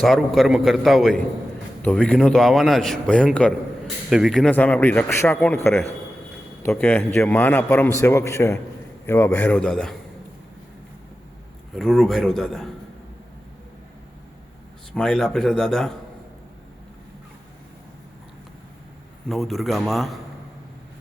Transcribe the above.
સારું કર્મ કરતા હોય તો વિઘ્ન તો આવવાના જ, ભયંકર. તો વિઘ્ન સામે આપણી રક્ષા કોણ કરે? તો કે જે માના પરમ સેવક છે એવા ભૈરવ દાદા, રૂરુ ભૈરવ દાદા. સ્માઇલ આપે છે દાદા. નવદુર્ગામાં.